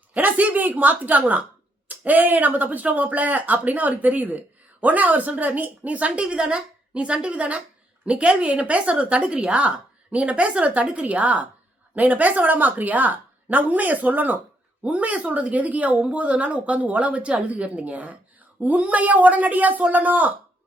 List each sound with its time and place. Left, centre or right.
0.1 s a woman's voice: right